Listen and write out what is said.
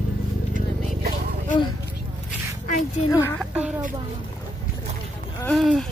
I did not photobomb.